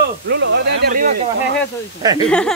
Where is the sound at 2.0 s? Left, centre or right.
Centre.